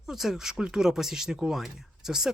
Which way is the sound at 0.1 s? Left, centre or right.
Centre.